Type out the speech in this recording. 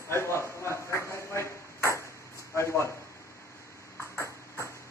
5 all. Come on, fight, fight, fight. 5 all.